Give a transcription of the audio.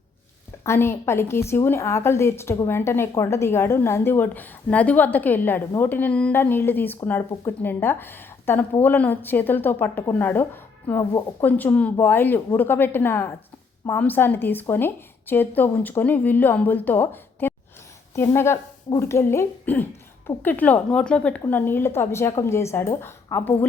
అని పలికి శివుని ఆకలి తీర్చుటకు వెంటనే కొండ దిగాడు. నది వద్దకు వెళ్ళాడు. నోటి నిండా నీళ్లు తీసుకున్నాడు. పుక్కిటి నిండా తన పూలను చేతులతో పట్టుకున్నాడు. కొంచెం బాయిల్ ఉడకబెట్టిన మాంసాన్ని తీసుకొని చేతితో ఉంచుకొని విల్లు అంబులతో తిన్నగా గుడికెళ్ళి పుక్కిట్లో నోట్లో పెట్టుకున్న నీళ్లతో అభిషేకం చేశాడు. ఆ పువ్వులు.